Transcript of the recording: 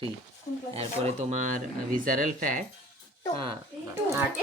তারপরে তোমার visceral fat, হ্যাঁ, 8।